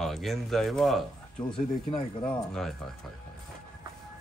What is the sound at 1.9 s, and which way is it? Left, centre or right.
Speech, left.